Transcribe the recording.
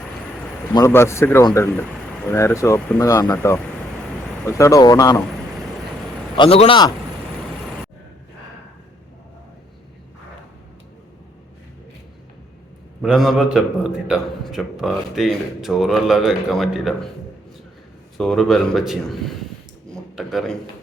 നമ്മൾ ബസ് ഗ്രൗണ്ടിലുണ്ട്. നേരെ ഷോപ്പിൽ നിന്ന് കാണണം കേട്ടോ. ബസ് അവിടെ ഓണാണോ? വന്നുക്കണാ. ഇവിടെ വന്നപ്പോൾ ചപ്പാത്തി കേട്ടോ. ചപ്പാത്തി ഉണ്ട്. ചോറ് വല്ലാതെ കഴിക്കാൻ പറ്റിയില്ല. ചോറ് ബലം വെച്ചിരുന്നു. മുട്ടക്കറി.